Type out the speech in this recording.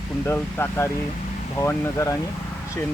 कुंडल, ताकारी, भवानीनगर आणि.